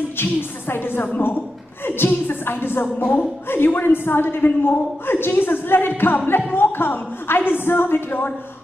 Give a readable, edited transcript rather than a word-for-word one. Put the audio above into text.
Jesus, I deserve more. Jesus, I deserve more. You were insulted even more. Jesus, let it come. Let more come. I deserve it, Lord.